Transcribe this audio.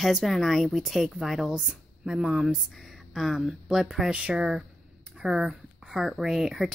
Husband and I, we take vitals, my mom's blood pressure, her heart rate, her